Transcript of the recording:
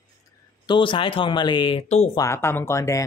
ตู้ซ้ายทองมาเล ตู้ขวาปลามังกรแดง